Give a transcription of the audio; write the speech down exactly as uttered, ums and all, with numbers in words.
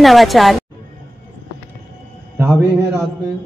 नवाचार। ढाबे हैं रात में।